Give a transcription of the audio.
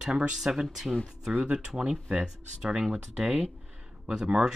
September 17th through the 25th, starting with today with